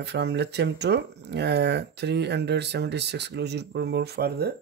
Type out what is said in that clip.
From lithium to 376 kilojoule per mole for the.